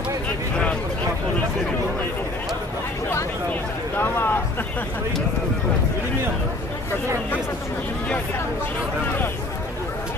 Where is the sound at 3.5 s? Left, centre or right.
Left.